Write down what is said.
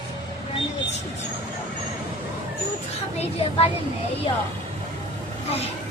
玩那个气球，结果转了一圈发现没有，唉。